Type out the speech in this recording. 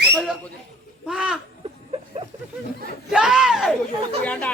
ஐயோ. வா. டேய். ஏன்டா?